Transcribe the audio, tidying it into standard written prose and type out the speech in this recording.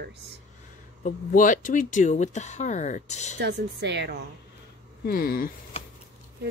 But what do we do with the heart? Doesn't say at all.